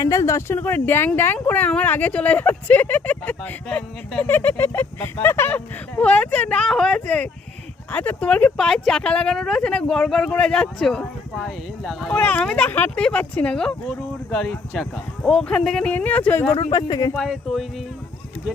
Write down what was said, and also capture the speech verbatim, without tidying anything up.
প্যান্ডেল দর্শন করে ড্যাং ড্যাং করে আমার আগে চলে যাচ্ছে। হয়েছে না হয়েছে? আচ্ছা, তোমার কি পায়ে চাকা লাগানো রয়েছে না গড় গড় করে যাচ্ছ? পায়ে লাগানো। ওরে, আমি তো হাঁটতেই পারছি না গো। গরুর গাড়ির চাকা। ও ওখান থেকে নিয়ে নিয়েছো, ওই গরুর পাশ থেকে? পায়ে তৈরি।